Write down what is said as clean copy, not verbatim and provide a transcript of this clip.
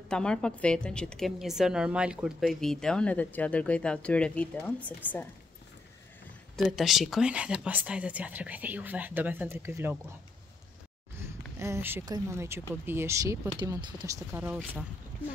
Ta marr pak veten që të kem një zë normal kur të bëj videon edhe t'ja dërgoj dhe atyre videon, sepse duhet ta shikojnë edhe pastaj do t'ja tregoj dhe juve, do me thënë te ky vlogu. E shikoj mami që po bie shi, po ti mund të futesh te karroca.